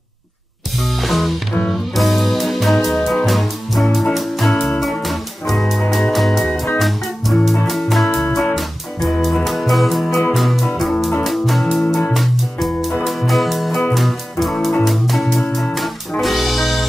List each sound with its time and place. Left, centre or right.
1.0 s music: centre